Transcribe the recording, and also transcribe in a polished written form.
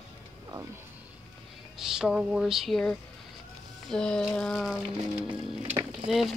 Star Wars here. They have